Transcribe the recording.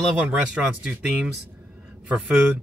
I love when restaurants do themes for food.